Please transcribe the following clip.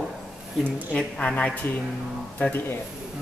In 1938.